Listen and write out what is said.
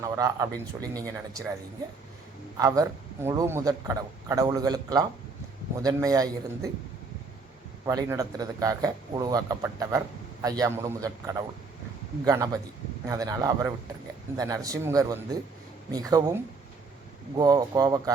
அப்படின்னு சொல்லி நீங்கள் நினச்சிடாதீங்க. அவர் முழு முதற் கடவுள், கடவுள்களுக்கெல்லாம் முதன்மையாக இருந்து வழி நடத்துறதுக்காக உருவாக்கப்பட்டவர் ஐயா முழு முதற் கடவுள் கணபதி. அதனால் அவரை விட்டுருங்க. இந்த நரசிம்மர் வந்து மிகவும் கோபக்கார.